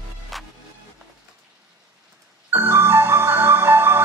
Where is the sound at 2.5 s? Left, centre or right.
Right.